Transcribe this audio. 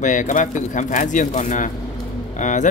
Về các bác tự khám phá riêng, còn rất.